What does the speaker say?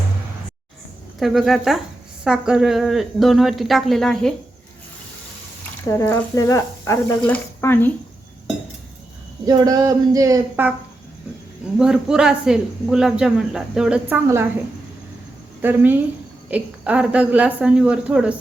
तर बघा, आता साखर 2 वाटी टाकलेला आहे. तर आपल्याला अर्धा ग्लास पाणी, जेवढं म्हणजे पाक भरपूर असेल गुलाबजामुनला तेवढं चांगलं आहे. तर मी एक अर्धा ग्लास आणि वर थोडंसं.